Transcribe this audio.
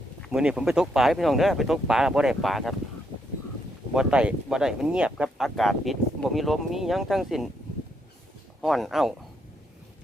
มื้อนี้ผมไปตกปลาให้พี่น้องเด้อไปตกปลาแล้วบ่ได้ปลาครับ บ่ไต่บ่ได้มันเงียบครับ อากาศปิดบ่มีลมมีหยังทั้งสิ้น ฮ้อนเอ้า